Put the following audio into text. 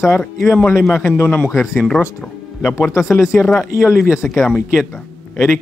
Y vemos la imagen de una mujer sin rostro. La puerta se le cierra y Olivia se queda muy quieta. Eric